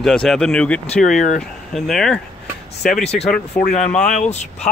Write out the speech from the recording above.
It does have the Nougat interior in there. 7,649 miles.